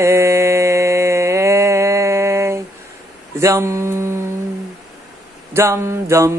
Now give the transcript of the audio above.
Dum, dum, dum.